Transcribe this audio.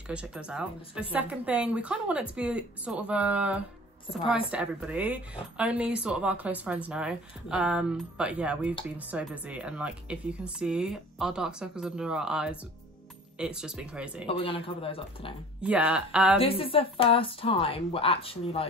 Go check those out. The second thing, we kind of want it to be sort of a surprise to everybody. Only sort of our close friends know. But yeah, we've been so busy, and like if you can see our dark circles under our eyes, it's just been crazy. But we're gonna cover those up today. Yeah. This is the first time we're actually like